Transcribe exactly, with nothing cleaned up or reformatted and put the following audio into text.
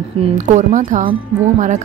कोरमा था वो हमारा।